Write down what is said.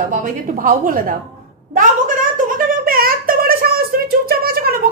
বাবাকে একটু ভাও বলে দাও, দাও বকে দাও। তোমাকে বলবে এত বড় সাহস, তুমি চুপচাপ আছো কেন?